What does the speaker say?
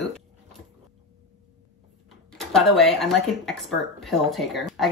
By the way, I'm like an expert pill taker. I